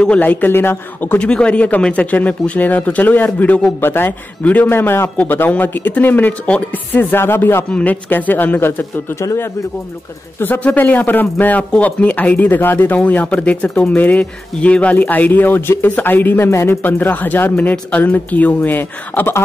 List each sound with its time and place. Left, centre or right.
0.0 s a man's voice: centre
9.2 s speech: left
10.4 s a man's voice: left